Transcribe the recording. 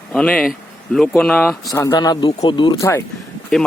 અને લોકોના સાંધાના દુઃખો દૂર થાય. એ.